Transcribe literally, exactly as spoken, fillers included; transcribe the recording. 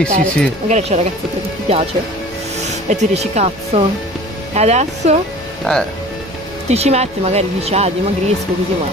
Sì, sì. Magari c'è il ragazzetto che ti piace e tu dici cazzo. E adesso Eh. ti ci metti, magari dici ah, dimagrisco così, ma